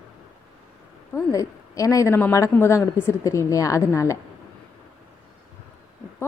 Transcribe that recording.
இப்போ ஏன்னா இதை நம்ம மடக்கும்போது அங்கிட்டு பிசுறு தெரியும் இல்லையா, அதனால. இப்போ.